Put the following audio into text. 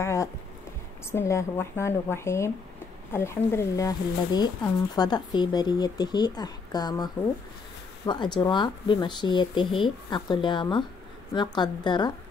بسم الله الرحمن الرحيم. الحمد لله الذي أنفذ في بريته أحكامه وأجرى بمشيته أقلامه وقدر.